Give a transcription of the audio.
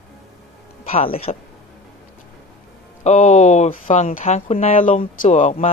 ผ่านเลยครับ โอ้ฝั่งทางคุณนายอารมณ์จั่วออกมา